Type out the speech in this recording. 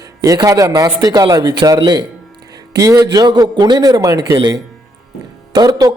एखाद्या नास्तिकाला विचारले की हे जग कुणी निर्माण केले, तर तो